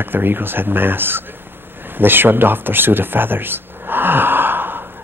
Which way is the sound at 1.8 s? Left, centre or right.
Right.